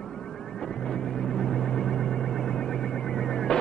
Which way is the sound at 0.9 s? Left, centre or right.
Centre.